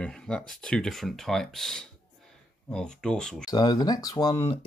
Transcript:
That's two different types of dorsal. So the next one